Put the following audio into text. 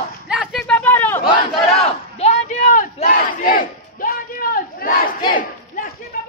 Plastic ବ୍ୟବହାର ବନ୍ଦ କର। Don't use plastic. Don't use plastic. Plastic.